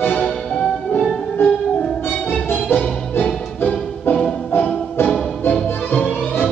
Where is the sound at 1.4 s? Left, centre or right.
Left.